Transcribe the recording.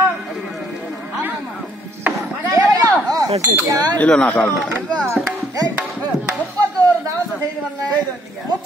இல்லை, நான் சாப்பிட மாட்டேன். 31 தவத்தை செய்து வந்தேன்.